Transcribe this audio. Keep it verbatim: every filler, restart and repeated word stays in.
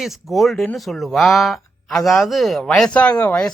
Is கோல்டுன்னு சொல்லுவா. அதாவது வயசாக வயசு.